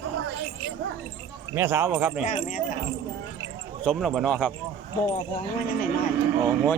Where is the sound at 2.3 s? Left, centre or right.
Left.